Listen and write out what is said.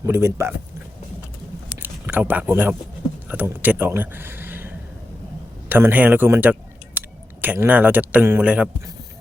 บริเวณปาก เข้าปากผมนะครับ เราต้องเช็ดออกนะ ถ้ามันแห้งแล้วคือมันจะ แข็งหน้าเราจะตึงหมดเลยครับ